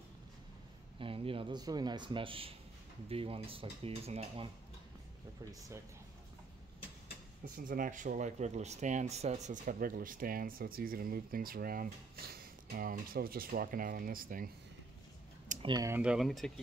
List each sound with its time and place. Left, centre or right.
0.9 s speech: right
7.5 s speech: right
15.4 s a sound: right
15.7 s speech: centre